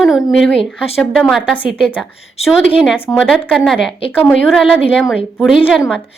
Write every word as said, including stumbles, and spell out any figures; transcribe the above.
म्हणून मिरवीन हा शब्द माता सीतेचा शोध घेण्यास मदत करणाऱ्या एका मयुराला दिल्यामुळे पुढील जन्मात.